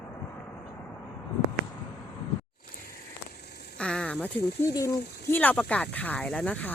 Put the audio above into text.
มาถึงที่ดินที่เราประกาศขายแล้วนะคะ